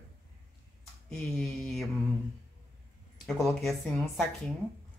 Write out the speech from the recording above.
E eu coloquei assim num saquinho.